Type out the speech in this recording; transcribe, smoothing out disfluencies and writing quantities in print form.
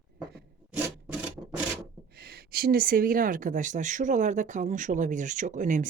Şimdi sevgili arkadaşlar, şuralarda kalmış olabilir. Çok önemli.